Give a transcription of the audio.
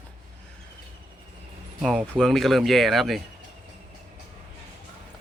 อ๋อเฟืองนี่ก็เริ่มแย่นะครับนี่